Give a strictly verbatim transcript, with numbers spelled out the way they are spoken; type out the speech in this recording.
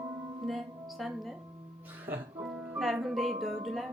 Ne? Sen ne? Ferhunde'yi dövdüler.